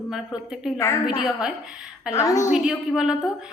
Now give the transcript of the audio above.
মানে প্রত্যেকটাই long video হয়। আর লং ভিডিও কী বলতো?